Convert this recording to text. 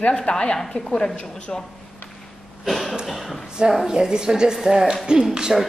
Realtà è anche coraggioso. So yes, this was just a short.